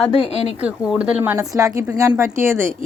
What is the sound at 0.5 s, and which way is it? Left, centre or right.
A woman's voice, centre.